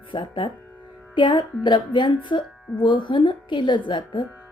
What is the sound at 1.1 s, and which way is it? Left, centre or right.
Speech, left.